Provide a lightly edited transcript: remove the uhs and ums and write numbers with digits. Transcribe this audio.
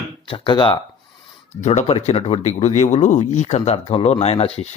చక్కగా దృఢపరిచినటువంటి గురుదేవులు ఈ కందార్థంలో నాయనా శిష్య.